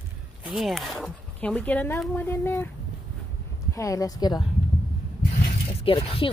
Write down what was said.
Yeah. Can we get another one in there? Hey, let's get a cute